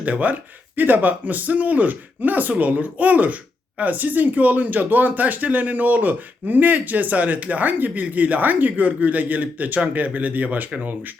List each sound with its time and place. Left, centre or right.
0.0 s speech: right